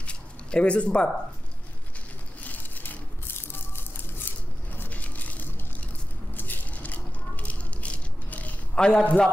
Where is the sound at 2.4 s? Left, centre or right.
Left.